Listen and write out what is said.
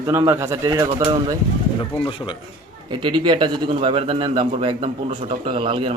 2 নম্বর খাঁচা টেডিটা কত রাখবেন ভাই? এটা 1500 টাকা। এই টেডি পেয়ারটা যদি কোনো ভাইবার নেন দাম পড়বে একদম 1500 টকটকা লাল গিয়ার।